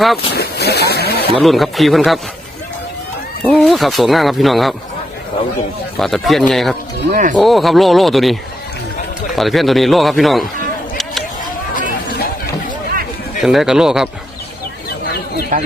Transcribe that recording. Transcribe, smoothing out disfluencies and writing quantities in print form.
ครับ มาลุ้นครับพี่เพิ่นครับ โอ้ครับตัวง่างครับพี่น้องครับ ปลาตะเพียนใหญ่ครับ โอ้ครับโลโลตัวนี้ ปลาตะเพียนตัวนี้โลครับพี่น้อง จังได้กับโลครับ